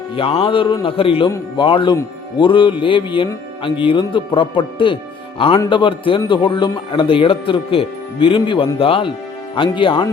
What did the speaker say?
யாதொரு நகரிலும் வாழும் ஒரு லேவியன் அங்கிருந்து புறப்பட்டு ஆண்டவர் தேர்ந்து கொள்ளும் அந்த இடத்திற்கு விரும்பி வந்தால் அங்கே.